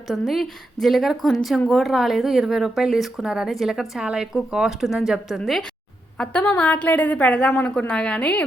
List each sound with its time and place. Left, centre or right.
0.1 s speech: centre
6.2 s a woman's voice: centre
6.6 s a woman's voice: left